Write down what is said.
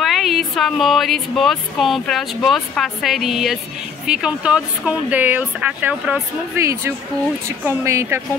É isso, amores. Boas compras, boas parcerias. Ficam todos com Deus. Até o próximo vídeo. Curte, comenta, compartilha.